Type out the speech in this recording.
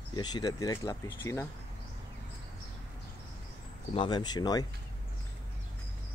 Ieșire direct la piscină, cum avem și noi.